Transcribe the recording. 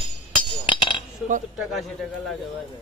70 টাকা 80 টাকা লাগে ভাই।